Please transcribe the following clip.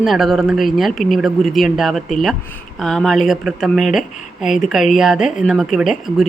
നട തുറന്നു കഴിഞ്ഞാൽ പിന്നെ ഇവിടെ ഗുരുതി ഉണ്ടാവത്തില്ല. മാളികപ്പുറത്തമ്മയുടെ ഇത് കഴിയാതെ നമുക്കിവിടെ ഗുരുതി.